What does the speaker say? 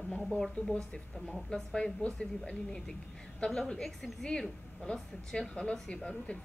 طب ما هو power 2 positive، طب ما هو plus 5 positive، يبقى ليه ناتج. طب لو ال x ب zero خلاص تتشال خلاص، يبقى root.